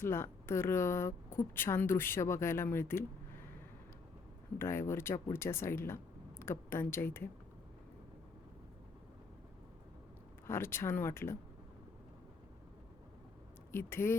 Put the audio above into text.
तर खूप छान दृश्य बघायला मिळतील. ड्रायव्हरच्या पुढच्या साईडला, कप्तानच्या इथे फार छान वाटलं इथे.